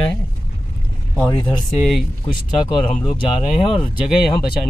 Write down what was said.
है। और इधर से कुछ ट्रक और हम लोग जा रहे हैं और जगह यहाँ बचा।